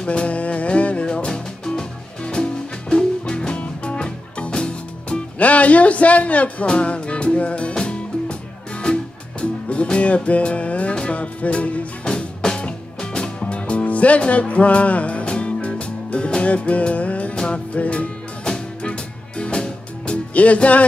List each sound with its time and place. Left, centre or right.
0.0 s music: left
1.0 s music: left
5.4 s a man's voice: left
6.8 s music: left
12.0 s music: centre
20.3 s a man's voice: left